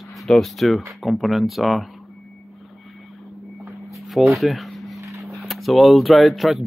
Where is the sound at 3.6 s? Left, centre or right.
Centre.